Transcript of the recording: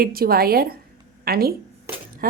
ची वायर आणि हा.